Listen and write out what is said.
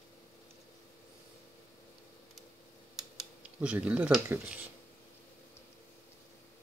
Bu şekilde takıyoruz.